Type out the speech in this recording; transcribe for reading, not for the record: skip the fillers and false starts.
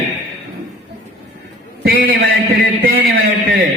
Theni வளர்த்திரு, Theni வளர்த்திரு.